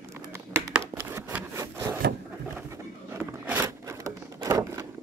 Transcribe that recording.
(no speech)